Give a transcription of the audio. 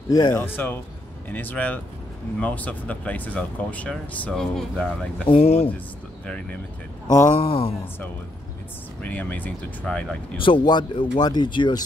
And also in Israel, most of the places are kosher, so the food is very limited. So it's really amazing to try like new. So what is your